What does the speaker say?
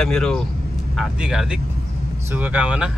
मेरो हार्दिक हार्दिक शुभकामना।